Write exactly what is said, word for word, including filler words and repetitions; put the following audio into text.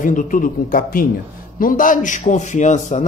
Vindo tudo com capinha? Não dá desconfiança, não.